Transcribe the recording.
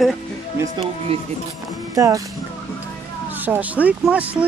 Вместо углей. Так, шашлык-машлык.